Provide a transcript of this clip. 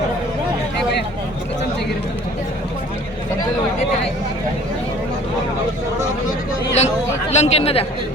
लंकेंना द्या.